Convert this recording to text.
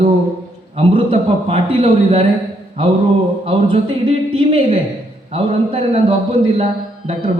ಅಮೃತಪ್ಪ ಪಾಟೀಲ್ ಅವರಿದ್ದಾರೆ. ಅವ್ರ ಜೊತೆ ಇಡೀ ಟೀಮೇ ಇದೆ. ಅವ್ರು ಅಂತಾರೆ, ನಂದು ಒಬ್ಬಂದಿಲ್ಲ, ಡಾಕ್ಟರ್.